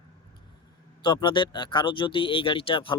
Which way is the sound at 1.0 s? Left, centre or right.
Centre.